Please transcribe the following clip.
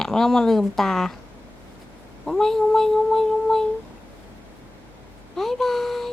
ไม่ต้องมาลืมตา โอ้ไม่โอ้ไม่โอ้ไม่โอ้ไม่ บายบาย